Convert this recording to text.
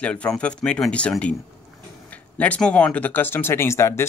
Level from 5th May 2017. Let's move on to the custom settings that this